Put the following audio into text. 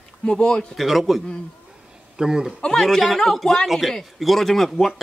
Mobori. Ekegera okoigwa. Kemunto. Omwanchi one okwanire. Okay. Igoro oche ng'a.